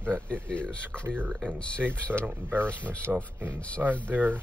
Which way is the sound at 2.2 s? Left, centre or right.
Right.